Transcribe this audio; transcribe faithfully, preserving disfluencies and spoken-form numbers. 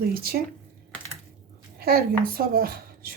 İçin her gün sabah.